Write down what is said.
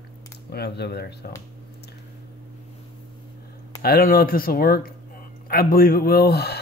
when I was over there. So I don't know if this will work. I believe it will.